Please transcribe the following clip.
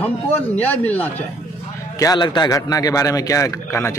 हमको न्याय मिलना चाहिए। क्या लगता है घटना के बारे में क्या कहना चाहिए?